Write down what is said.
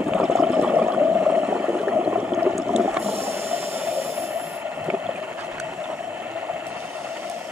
(no speech)